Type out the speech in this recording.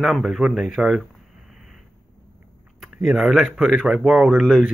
Numbers, wouldn't he? So, you know, let's put it this way, Wilder loses.